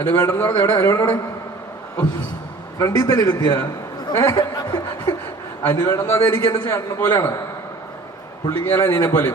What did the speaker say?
അനുവേട്ടൻ എന്ന് പറഞ്ഞാൽ എവിടെ? അനുവേട്ടൻ എവിടെ? ഫ്രണ്ടിൽ തന്നെ ഇരുത്തിയ. അനുവേട്ടൻ എന്ന് പറഞ്ഞാൽ എനിക്ക് എന്റെ ചേട്ടനെ പോലെയാണ്, പുള്ളിക്ക് ഞാൻ അനിയനെ പോലെ.